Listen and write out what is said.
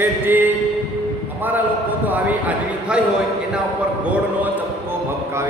શેઠજી, અમારા લોકો તો આવી આંજણી થઈ હોય એના ઉપર ગોળનો ચપકો ભપકાવી.